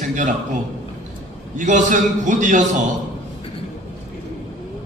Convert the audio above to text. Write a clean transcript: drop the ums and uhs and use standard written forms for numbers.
생겨났고 이것은 곧 이어서.